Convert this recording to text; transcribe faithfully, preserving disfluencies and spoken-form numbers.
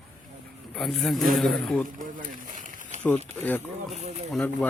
স্রোত এক অনেকবার।